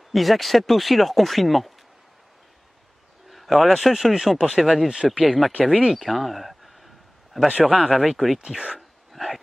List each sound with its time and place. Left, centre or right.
0.1 s speech: centre
3.3 s speech: centre
5.5 s speech: right
5.9 s speech: centre
8.7 s a sound: centre